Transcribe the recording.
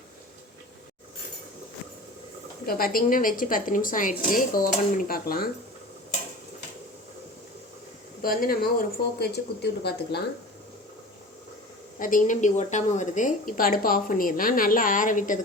இப்போ பார்த்திங்கன்னா வச்சு 10 நிமிஷம் ஆயிடுச்சு. இப்போ ஓப்பன் பண்ணி பார்க்கலாம். இப்போ வந்து நம்ம ஒரு ஃபோக் வச்சு குத்தி விட்டு பார்த்துக்கலாம். பார்த்திங்கன்னா இப்படி ஒட்டாமல் வருது. இப்போ அடுப்பு ஆஃப் பண்ணிடலாம். நல்லா ஆற விட்டதுக்கு.